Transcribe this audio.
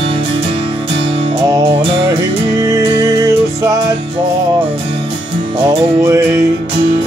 On a hillside far away.